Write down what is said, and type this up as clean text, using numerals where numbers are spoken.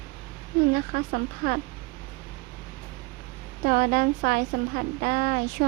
นี่นะคะสัมผัส จอด้านซ้ายสัมผัสได้ช่วง